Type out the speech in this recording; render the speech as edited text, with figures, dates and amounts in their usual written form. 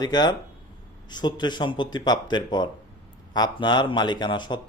অধিকার সূত্রে সম্পত্তি প্রাপ্তের পর আপনার মালিকানা সত্ত্ব।